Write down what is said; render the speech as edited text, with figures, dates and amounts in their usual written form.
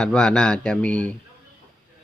าดว่าน่าจะมี